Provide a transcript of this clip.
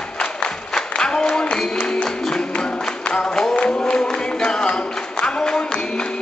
I'm gonna need you now. Hold me down. I'm gonna need.